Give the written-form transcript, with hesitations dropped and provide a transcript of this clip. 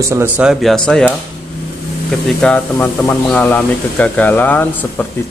Selesai biasa ya. Ketika teman-teman mengalami kegagalan seperti